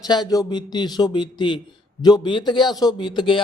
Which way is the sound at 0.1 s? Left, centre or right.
Centre.